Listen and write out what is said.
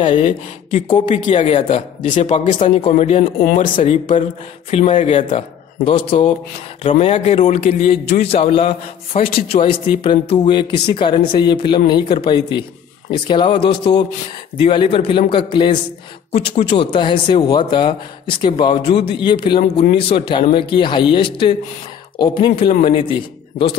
आए की कॉपी किया गया था, जिसे पाकिस्तानी कॉमेडियन उमर शरीफ पर फिल्माया गया था। दोस्तों, रमैया के रोल के लिए जूही चावला फर्स्ट चॉइस थी, परंतु वे किसी कारण से ये फिल्म नहीं कर पाई थी। इसके अलावा दोस्तों, दिवाली पर फिल्म का क्लेश कुछ कुछ होता है से हुआ था। इसके बावजूद ये फिल्म 1998 की highest opening film बनी थी। दोस्तों।